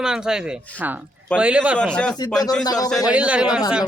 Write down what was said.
माणसं आहे ते. हा. पहिलेपासून. 25 वर्ष. वडीलधारी माणसं आहे.